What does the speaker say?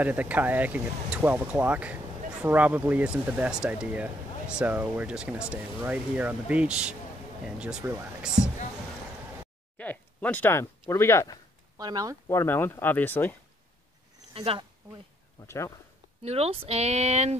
That kayaking at 12 o'clock probably isn't the best idea, so we're just gonna stay right here on the beach and just relax. Okay, lunchtime. What do we got? Watermelon. Watermelon, obviously. I got, wait. Watch out. Noodles and